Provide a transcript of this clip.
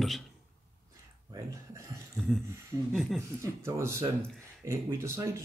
Well, there was we decided.